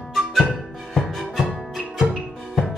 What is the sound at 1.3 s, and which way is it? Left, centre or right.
Music, centre.